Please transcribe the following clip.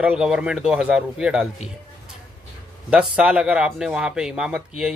Government 2000 रुपये डालती है। 10 साल अगर आपने वहाँ पे इमामत की है।